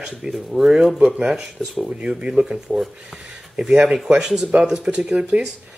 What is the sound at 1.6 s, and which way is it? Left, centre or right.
Speech, centre.